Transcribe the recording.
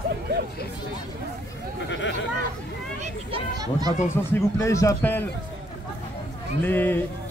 Votre attention s'il vous plaît, j'appelle les